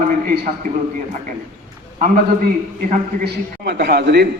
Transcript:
এই শাস্তিগুলো দিয়ে থাকেন। আমরা যদি এখান থেকে শিক্ষা হাজরিন।